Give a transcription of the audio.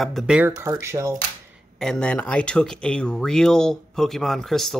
The bare cart shell, and then I took a real Pokemon Crystal.